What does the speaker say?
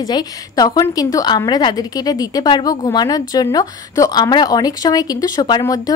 যাই, তখন কিন্তু আমরা তাদেরকে এটা দিতে পারবো ঘুমানোর জন্য। তো আমরা অনেক সময় কিন্তু সোফার মধ্যেও।